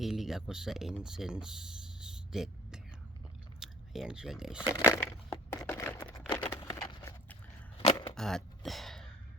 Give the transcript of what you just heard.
Hilig ako sa incense stick. Ayan siya, guys. At